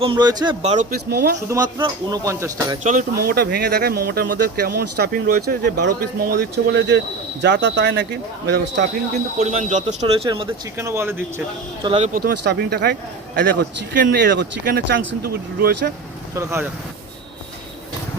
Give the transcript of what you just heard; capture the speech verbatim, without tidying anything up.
এরকম রয়েছে বারো পিস মোমো শুধুমাত্র উনপঞ্চাশ টাকায়। চলো একটু মোমোটা ভেঙে দেখাই মোমোটার মধ্যে কেমন স্টাফিং রয়েছে। যে বারো পিস মোমো দিচ্ছে বলে যে যা তা তাই নাকি? এই দেখো, স্টাফিং কিন্তু পরিমাণ যথেষ্ট রয়েছে, এর মধ্যে চিকেনও বলে দিচ্ছে। চলো আগে প্রথমে স্টাফিংটা খাই। এই দেখো চিকেন, এই দেখো চিকেনের চাংস কিন্তু রয়েছে। চলো খাওয়া যাক।